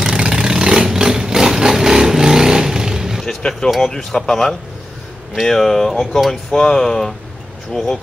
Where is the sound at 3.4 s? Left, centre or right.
Left.